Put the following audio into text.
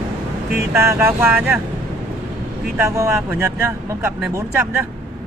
Kitagawa nhá. Kitagawa của Nhật nhá. Mâm cặp này 400 nhá.